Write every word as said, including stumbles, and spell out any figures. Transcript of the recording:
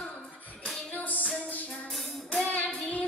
Ain't no sunshine when he's.